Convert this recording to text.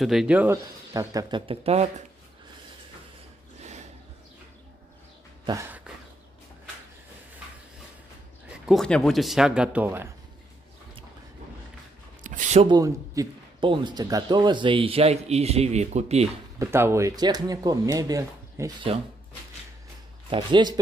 Сюда идет. Так, так, так, так, так. Так. Кухня будет вся готовая. Все будет полностью готово. Заезжай и живи. Купи бытовую технику, мебель и все. Так, здесь.